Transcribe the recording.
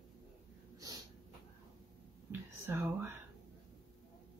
So.